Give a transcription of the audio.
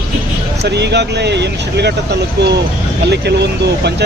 Sir, ಈಗಾಗಲೇ ಏನು ಶಿಡ್ಲಘಟ್ಟ ತಾಲೂಕು ಅಲ್ಲಿ ಕೆಲವೊಂದು ಪಂಚಾಯತ್.